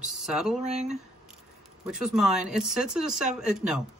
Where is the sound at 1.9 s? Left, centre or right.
Centre.